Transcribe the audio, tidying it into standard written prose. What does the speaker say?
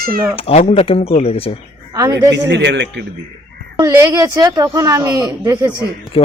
ছিল। আগুনটা কেমন করে লেগেছে? আমি দেখিনি, লেগেছে তখন আমি দেখেছি। কেউ।